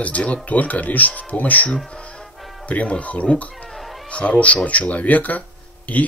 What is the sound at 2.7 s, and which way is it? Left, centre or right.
Speech, left.